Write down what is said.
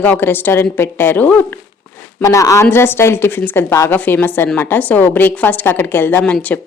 ఒక రెస్టారెంట్ పెట్టారు. మన ఆంధ్ర స్టైల్ టిఫిన్స్ అది బాగా ఫేమస్ అనమాట. సో బ్రేక్ఫాస్ట్కి అక్కడికి వెళ్దామని చెప్పి.